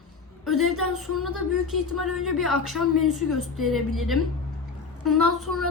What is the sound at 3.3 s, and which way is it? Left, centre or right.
Speech, right.